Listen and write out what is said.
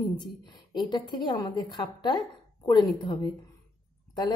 ইঞ্চি। এইটার থেকে আমাদের খাপটা করে নিতে হবে। তাহলে।